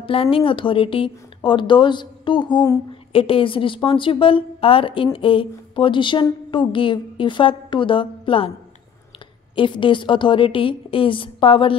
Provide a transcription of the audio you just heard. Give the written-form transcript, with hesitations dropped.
Planning authority or those to whom it is responsible are in a position to give effect to the plan. If this authority is powerless.